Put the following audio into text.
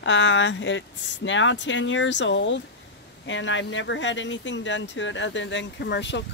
It's now 10 years old, and I've never had anything done to it other than commercial